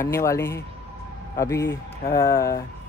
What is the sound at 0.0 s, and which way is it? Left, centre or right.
Speech, centre.